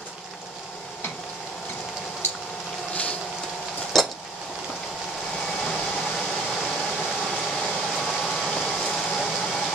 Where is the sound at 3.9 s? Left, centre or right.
Centre.